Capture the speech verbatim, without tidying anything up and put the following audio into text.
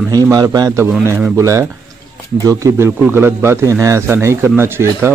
नहीं मार पाए तब उन्होंने हमें बुलाया, जो कि बिल्कुल गलत बात है। इन्हें ऐसा नहीं करना चाहिए था।